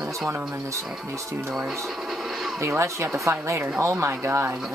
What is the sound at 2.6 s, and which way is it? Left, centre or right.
Speech, right.